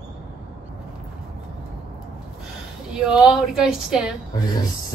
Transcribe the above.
いいよ、折り返し地点。折り返し。